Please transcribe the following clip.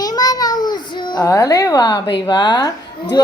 બનાવું છું. અરે વાહ ભાઈ વાહ! જો.